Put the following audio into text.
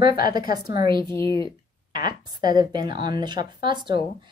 Of other customer review apps that have been on the Shopify store.